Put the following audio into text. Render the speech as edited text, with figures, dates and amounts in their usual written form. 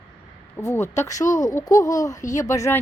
Вот, так що у кого є бажання.